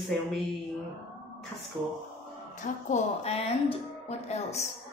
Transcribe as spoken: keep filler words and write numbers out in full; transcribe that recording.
Sell me taco. Taco and what else?